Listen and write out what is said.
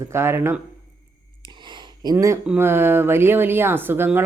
കാരണം ഇന്ന് വലിയ വലിയ അസുഖങ്ങൾ.